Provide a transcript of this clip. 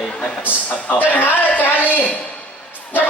เอา จันหาและจารีจะ